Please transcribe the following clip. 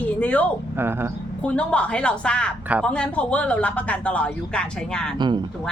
นิ้ว อ่าฮะ คุณต้องบอกให้เราทราบ ครับ เพราะงั้น power เรารับประกันตลอดอายุการใช้งาน อืม ถูกไหม